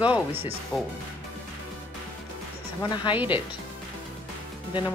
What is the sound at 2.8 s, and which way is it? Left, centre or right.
Speech, centre.